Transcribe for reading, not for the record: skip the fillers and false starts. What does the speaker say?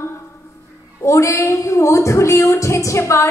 উড়ে উথলি উঠেছে।